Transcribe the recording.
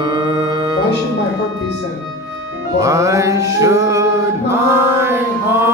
Why should my heart be sad? Why should my heart